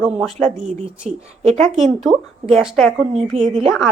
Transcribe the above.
মশলা দিয়ে দিচ্ছি। এটা কিন্তু গ্যাসটা এখন নিভিয়ে দিলে।